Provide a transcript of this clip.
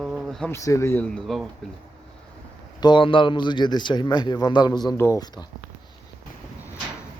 Hamısı elə yerindədir, bax belə. Doğanlarımızı gedək çəkmək, heyvanlarımızdan doğubda.